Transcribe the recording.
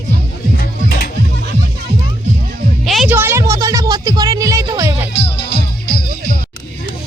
এই জলের বোতলটা ভর্তি করে নিলেই তো হয়ে যায়।